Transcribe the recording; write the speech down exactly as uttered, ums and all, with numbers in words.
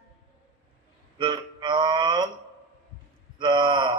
দাল, জা।